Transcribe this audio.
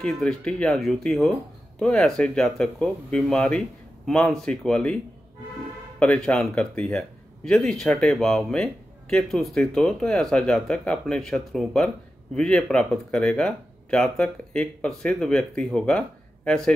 की दृष्टि या युति हो तो ऐसे जातक को बीमारी मानसिक वाली परेशान करती है। यदि छठे भाव में केतु स्थित हो तो ऐसा जातक अपने शत्रुओं पर विजय प्राप्त करेगा। जातक एक प्रसिद्ध व्यक्ति होगा। ऐसे।